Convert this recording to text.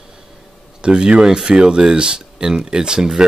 The viewing field is in